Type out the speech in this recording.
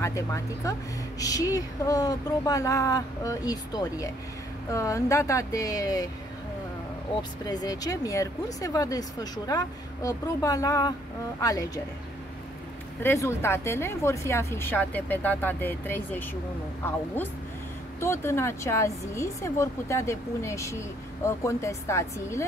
Matematică și proba la istorie. În data de 18, miercuri, se va desfășura proba la alegere. Rezultatele vor fi afișate pe data de 31 august. Tot în acea zi se vor putea depune și contestațiile.